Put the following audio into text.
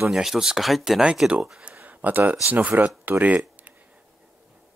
には一つしか入ってないけど、またシノフラットレ。